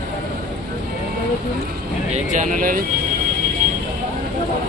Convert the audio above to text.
ఏం ఛానల్ అది?